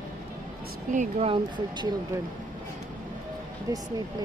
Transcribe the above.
It's playground for children. Disney.